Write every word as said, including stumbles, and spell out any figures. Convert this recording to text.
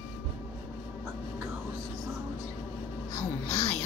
A ghost boat? Oh my,